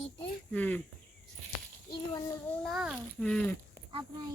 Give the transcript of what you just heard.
ம். இது ஒன்று மூணா. ம். அப்புறம்.